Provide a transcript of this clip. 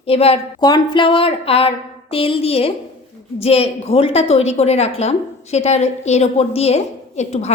এবার কর্নফ্লাওয়ার আর তেল দিয়ে যে ঘোলটা তৈরি করে রাখলাম সেটার এর ওপর দিয়ে একটু ভালো।